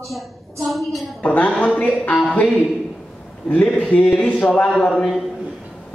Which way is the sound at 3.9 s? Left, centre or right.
Left.